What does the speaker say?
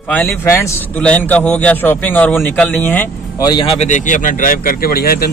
Finally friends दुल्हन का हो गया शॉपिंग और वो निकल रही हैं। और यहाँ पे देखिए अपना ड्राइव करके बढ़िया एकदम।